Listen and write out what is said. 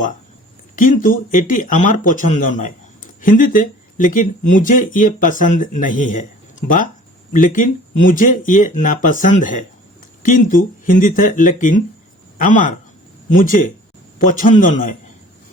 কিন্তু এটি আমার পছন্দ নয়। হিন্দিতে लेकिन मुझे ये पसंद नहीं है বা लेकिन मुझे ये नापसंद है। কিন্তু হিন্দিতে लेकिन, আমার, মুঝে, পছন্দ নয়।